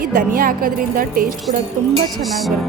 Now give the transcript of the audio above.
ಧನಿಯಾ ಹಾಕೋದ್ರಿಂದ ಟೇಸ್ಟ್ ಕೂಡ ತುಂಬ ಚೆನ್ನಾಗಿ ಬರುತ್ತೆ.